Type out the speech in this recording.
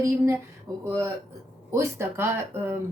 Рівне. Ось така.